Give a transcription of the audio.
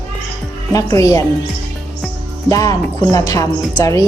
นักเรียน ด้านคุณธรรมจริ